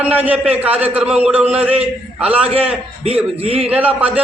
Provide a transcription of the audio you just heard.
అని చెప్పే కార్యక్రమం కూడా ఉన్నది. అలాగే ఈ నెల 18.